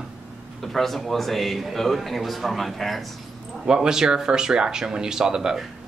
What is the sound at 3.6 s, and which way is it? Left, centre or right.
Speech, centre.